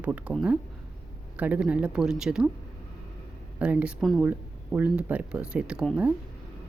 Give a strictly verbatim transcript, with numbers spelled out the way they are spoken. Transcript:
போட்டுக்கோங்க. கடுகு நல்லா பொரிஞ்சதும் ரெண்டு ஸ்பூன் உளு உளுந்து பருப்பு சேர்த்துக்கோங்க.